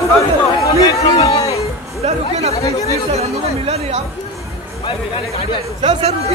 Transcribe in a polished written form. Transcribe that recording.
Sir रुकिए ना please sir, हम लोग को मिला नहीं आप। सर सर रुकिए।